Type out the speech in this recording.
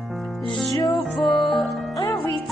Je vous invite.